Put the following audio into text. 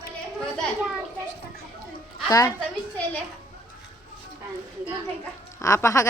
काय? आपा हा.